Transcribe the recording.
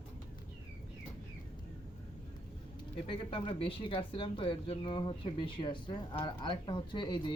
এই প্যাকেটটা আমরা বেশি কাটছিলাম তো এর জন্য হচ্ছে বেশি আসছে। আর আরেকটা হচ্ছে এই যে।